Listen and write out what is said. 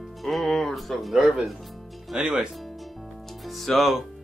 Oh, I'm so nervous. Anyways, so.